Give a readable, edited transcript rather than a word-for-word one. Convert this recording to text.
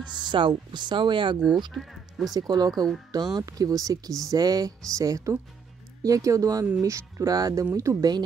Sal. O sal é a gosto, você coloca o tanto que você quiser, certo? E aqui eu dou uma misturada muito bem, né?